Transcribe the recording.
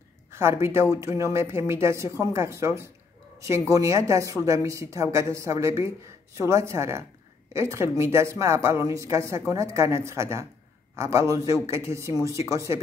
ხარბი და უტვინო მეფე მიდასი ხომ გახსოვს? შენ გონია დასრულდა მისი თავგადასავლები? სულაც არა. ერთხელ მიდასმა აპალონის გასაგონად განაცხადა: აპალონზე უკეთესი მუსიკოსები.